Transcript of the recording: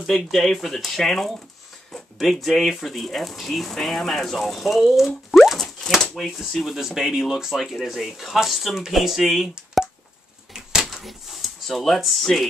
Big day for the channel. Big day for the FGFam as a whole. Can't wait to see what this baby looks like. It is a custom PC. So let's see.